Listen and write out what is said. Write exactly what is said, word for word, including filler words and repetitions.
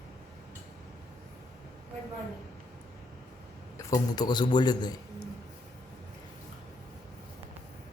Good morning. હું તો કશું બોલ્યો જ નહીં.